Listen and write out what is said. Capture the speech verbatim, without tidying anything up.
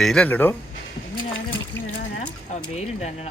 വെയിലല്ലടോ. എങ്ങനെയാണ് ഇടാനാ? ആ, വെയിലുണ്ട്. നല്ലോണം.